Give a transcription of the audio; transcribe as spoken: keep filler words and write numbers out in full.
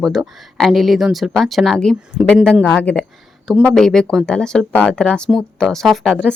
And ಇಲ್ಲಿ ಇದೊಂದು ಸ್ವಲ್ಪ ಚೆನ್ನಾಗಿ ಬೆಂದಂಗೆ ಆಗಿದೆ. ತುಂಬ ಬೇಯಬೇಕು ಅಂತಲ್ಲ, ಸ್ವಲ್ಪ ಆ ಥರ ಸ್ಮೂತ್ ಸಾಫ್ಟ್ ಆದರೆ.